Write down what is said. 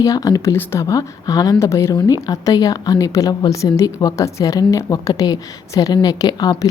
అని పిలుస్తావా? ఆనంద భైరవుని అత్తయ్య అని పిలవవలసింది ఒక శరణ్య ఒక్కటే. శరణ్యకే ఆ.